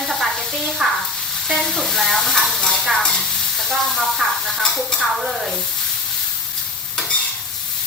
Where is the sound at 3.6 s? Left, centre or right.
Centre.